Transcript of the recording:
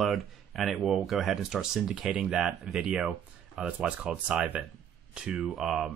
And it will go ahead and start syndicating that video. That's why it's called Syvid to